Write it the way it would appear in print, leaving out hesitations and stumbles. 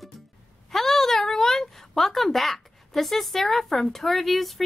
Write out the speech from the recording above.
Hello there everyone! Welcome back. This is Sarah from Toy Reviews for